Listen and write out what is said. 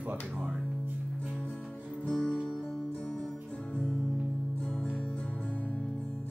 Fucking hard.